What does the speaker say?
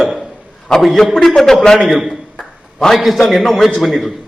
அப்ப எப்படிப்பட்ட பிளானிங் இருக்கும்? பாகிஸ்தான் என்ன முயற்சி பண்ணிட்டு இருக்கு?